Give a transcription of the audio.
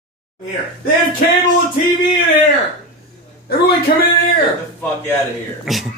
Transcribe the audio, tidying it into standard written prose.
Here. They have cable and TV in here. Everyone come in here. Get the fuck out of here.